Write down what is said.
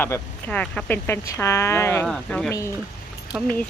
แบบ ค่ะเขาเป็นแฟรนไชส์ เขามี